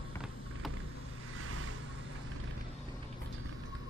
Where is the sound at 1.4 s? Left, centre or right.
Right.